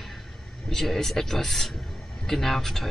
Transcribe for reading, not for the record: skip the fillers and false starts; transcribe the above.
Michael ist etwas genervt heute.